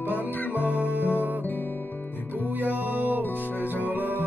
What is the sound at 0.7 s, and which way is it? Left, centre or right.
Music, right.